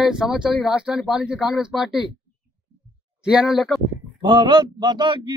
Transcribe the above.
సంవత్సరాలు ఈ రాష్ట్రాన్ని పాలించి కాంగ్రెస్ పార్టీ తీయన లెక్క. భారత్ మాతా.